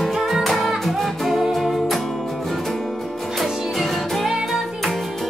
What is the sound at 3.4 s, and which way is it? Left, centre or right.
Music, centre.